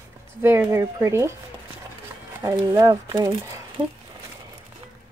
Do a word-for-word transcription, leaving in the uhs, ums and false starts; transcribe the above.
It's very, very pretty. I love green.